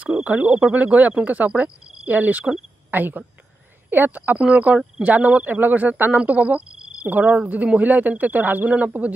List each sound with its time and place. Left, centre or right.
0.0 s speech: centre